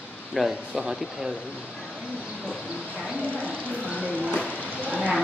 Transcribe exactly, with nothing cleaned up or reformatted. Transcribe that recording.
Rồi, câu hỏi tiếp theo là cái gì? Một cái nữa là khi mà mình làm.